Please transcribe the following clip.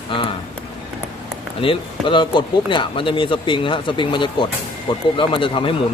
อันนี้เวลาเรากดปุ๊บเนี่ยมันจะมีสปริงนะฮะสปริงมันจะกดปุ๊บแล้วมันจะทำให้หมุน